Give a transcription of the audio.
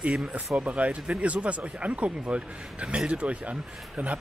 Eben vorbereitet. Wenn ihr sowas euch angucken wollt, dann meldet euch an. Dann habt